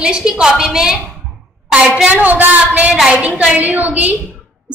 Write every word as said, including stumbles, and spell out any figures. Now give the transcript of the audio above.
English की copy में pattern होगा, आपने राइटिंग कर ली होगी।